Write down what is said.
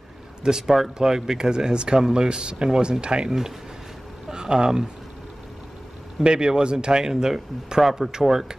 The spark plug because it has come loose and wasn't tightened. Maybe it wasn't tightened the proper torque.